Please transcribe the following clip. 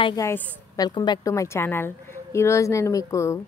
Hi guys, welcome back to my channel. ఈరోజు నేను మీకు